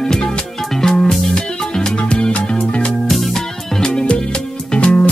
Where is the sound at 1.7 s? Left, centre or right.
Left.